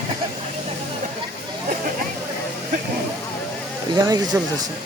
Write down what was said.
এখানে কি চলতেছে?